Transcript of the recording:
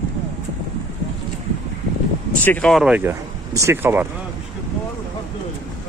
Бишкек кабар, байке. Бишкек кабар.